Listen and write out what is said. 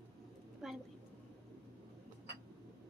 By the way.